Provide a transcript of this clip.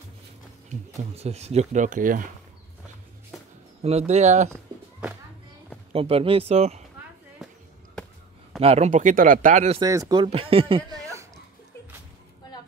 Entonces yo creo que ya. Buenos días. Con permiso. Me agarró un poquito la tarde, usted disculpe.